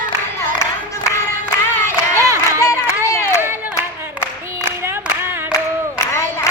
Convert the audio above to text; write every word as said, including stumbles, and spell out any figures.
વાલા રંગમાં રંગાયા. એ હાલ હાલ હાલ વાલા રૂડી રમાડો. હાલ.